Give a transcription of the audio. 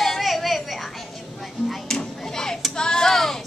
Wait, wait, wait. I am ready. I am ready. Okay, 5. Go.